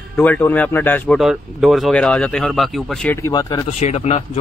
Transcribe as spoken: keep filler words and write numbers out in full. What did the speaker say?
Dual tone में अपना dashboard और डोर्स वगैरह आ जाते हैं। और बाकी ऊपर शेड की बात करें तो शेड अपना जो।